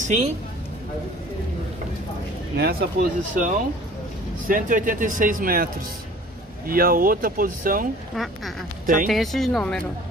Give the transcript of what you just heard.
Sim, nessa posição, 186 metros. E a outra posição tem. Só tem esses números.